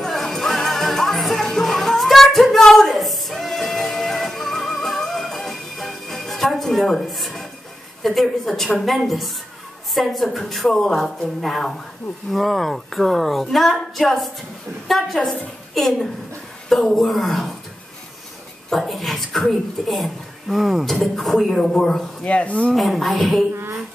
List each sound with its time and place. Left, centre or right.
0.0 s music: centre
8.0 s speech: centre
18.7 s speech: centre
22.2 s speech: left
22.8 s speech: centre